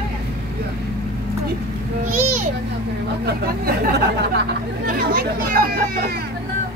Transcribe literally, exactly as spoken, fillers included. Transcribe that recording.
Ih. Hewannya.